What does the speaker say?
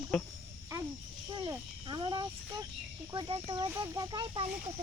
আর শোনো, আমরা আজকে পুকুরটা তোমাদের দেখাই পানি।